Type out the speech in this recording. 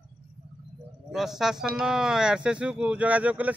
ପ୍ରଶାସନ ଆର୍ସିଏସ୍କୁ ଯୋଗାଯୋଗ କଲେ।